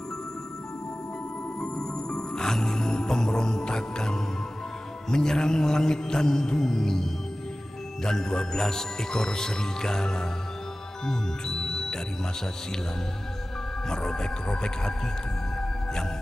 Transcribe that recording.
Angin pemberontakan menyerang langit dan bumi, dan 12 ekor serigala muncul dari masa silam, merobek-robek hatiku yang